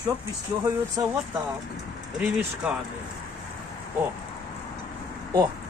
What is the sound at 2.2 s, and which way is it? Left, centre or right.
Speech, centre.